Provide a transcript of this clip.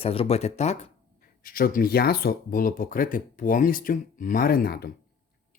Зробити так, щоб м'ясо було покрите повністю маринадом.